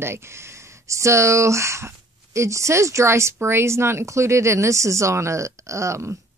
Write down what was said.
So it says dry sprays not included, and this is on a